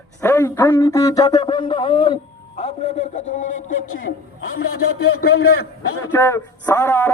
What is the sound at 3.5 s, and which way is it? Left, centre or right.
Speech, left.